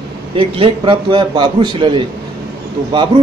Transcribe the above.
एक लेख प्राप्त हुआ है बाबरू शिलालेख। तो बाबरू